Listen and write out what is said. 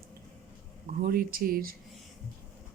ঘড়িটির।